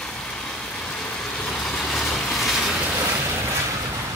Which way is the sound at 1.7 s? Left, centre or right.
Centre.